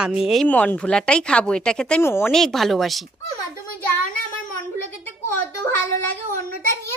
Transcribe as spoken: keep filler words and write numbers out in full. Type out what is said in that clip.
আমি এই মন ভোলাটাই খাবো, এটা খেতে আমি অনেক ভালোবাসি। ও মা, তুমি জানো না আমার মন ভুলো খেতে কত ভালো লাগে, অন্যটা নিয়ে।